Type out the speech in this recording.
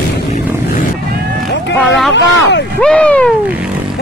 Wala ka! Woo!